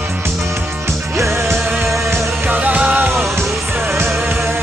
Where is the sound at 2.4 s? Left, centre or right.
Right.